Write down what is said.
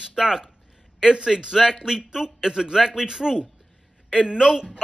Stock. It's exactly true. And no